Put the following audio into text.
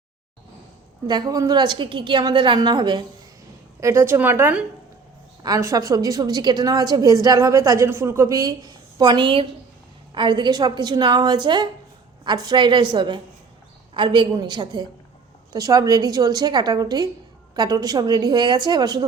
দেখো বন্ধুরা, আজকে কি কি আমাদের রান্না হবে। এটা হচ্ছে মাটন, আর সব সবজি সবজি কেটে নেওয়া হয়েছে। ভেজ ডাল হবে, তার জন্য ফুলকপি, পনির, আর এদিকে সব কিছু নেওয়া হয়েছে। আর ফ্রাইড রাইস হবে, আর বেগুনি সাথে। তো সব রেডি চলছে, কাটাকুটি কাটাকুটি সব রেডি হয়ে গেছে। এবার শুধু।